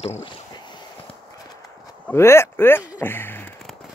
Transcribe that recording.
Don't.